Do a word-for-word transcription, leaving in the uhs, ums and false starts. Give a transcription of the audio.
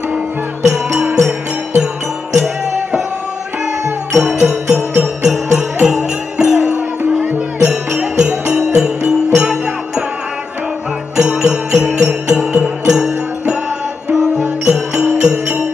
(no speech)